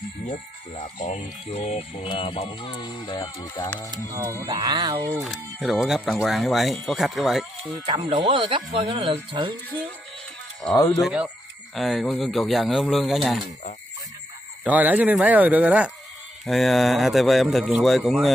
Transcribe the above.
Nhất là con chuột là bóng đẹp trai. Ồ, nó đã ừ. Cái đũa gấp đàng hoàng các bạn, có khách các bạn. Cầm đũa rồi gấp coi cho nó lịch sự chút xíu. Ờ được. Ê, con chuột vàng ôm luôn cả nhà. Rồi để xuống đi mấy rồi, được rồi đó. Thì ATV ẩm thực vùng quê cũng.